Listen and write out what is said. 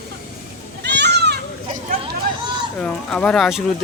এবং আবারও আশুর।